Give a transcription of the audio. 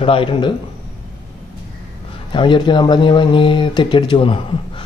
ആയിട്ടുണ്ട്. ഞാൻ വിചാരിച്ചു നമ്മളിനി തെറ്റിയടിച്ചു പോന്നു.